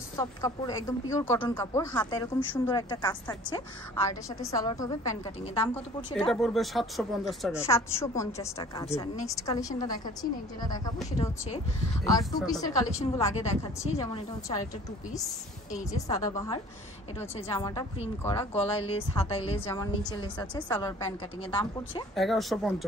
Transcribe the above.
Soft কাপড়, একদম pure cotton কাপড়, হাতে এরকম সুন্দর একটা কাজ থাকছে। আর এটার সাথে সালোয়ার হবে প্যান্ট কাটিং এ। দাম কত পড়ছে এটা? এটা পড়বে 750 টাকা। 750 টাকা। আচ্ছা, নেক্সট কালেকশনটা দেখাচ্ছি। নেক্সট যেটা দেখাবো সেটা হচ্ছে আর টু পিসের কালেকশনগুলো আগে দেখাচ্ছি। যেমন এটা হচ্ছে আরেকটা টু পিস, এই যে সাদাবাহার। এটা হচ্ছে জামাটা প্রিন্ট করা, গলায় লেস, হাতায় লেস, জামার নিচে লেস আছে, সালোয়ার প্যান্ট কাটিং এ। দাম পড়ছে 1150।